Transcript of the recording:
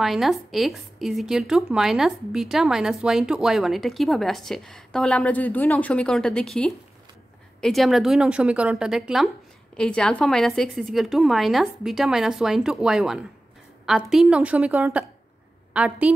Minus x is equal to minus beta minus y into y one, এটা কীভাবে আসছে? তাহলে আমরা যদি 2 নং সমীকরণটা দেখি, এই যে আমরা 2 নং সমীকরণটা দেখলাম, এই যে alpha minus x is equal to minus beta minus y into y one। আর 3 নং সমীকরণটা, আর তিন